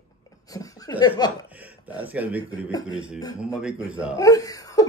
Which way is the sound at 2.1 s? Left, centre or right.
Centre.